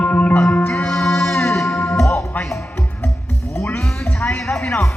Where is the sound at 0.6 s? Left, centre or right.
Centre.